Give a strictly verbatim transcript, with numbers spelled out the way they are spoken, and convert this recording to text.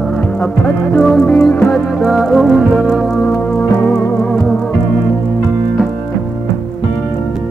Apat tum ding khat ta um lo.